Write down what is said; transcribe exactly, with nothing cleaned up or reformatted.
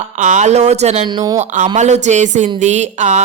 ఆలోచనను అమలు చేసింది ఆ.